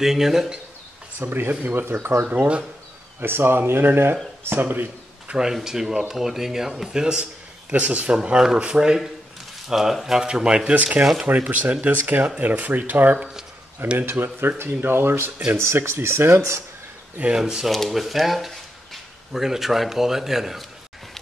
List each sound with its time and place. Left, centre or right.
0.0 s speech: centre
1.2 s speech: right
2.3 s speech: right
3.2 s speech: right
5.3 s speech: centre
7.7 s speech: right
8.1 s speech: centre
10.7 s speech: right
15.5 s speech: right
17.4 s speech: centre
17.6 s speech: centre